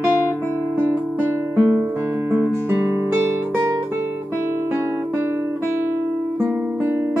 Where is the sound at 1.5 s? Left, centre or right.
Right.